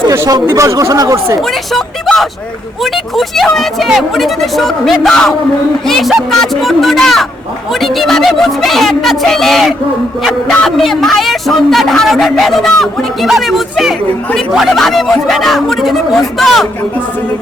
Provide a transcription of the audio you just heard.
শোক দিবস ঘোষণা করছে। উনি শোক দিবস, উনি খুশি হয়েছে। উনি যদি শোক পেত এইসব কাজ করতো না। উনি কিভাবে বুঝবে একটা ছেলে একটা মেয়ে মায়ের সন্তান হারানোর বেদনা? উনি কিভাবে বুঝবে? উনি কোনোভাবে বুঝবে না। উনি যদি বুঝতো।